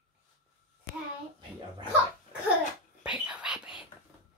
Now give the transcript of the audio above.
Peter Rabbit. Peter Rabbit.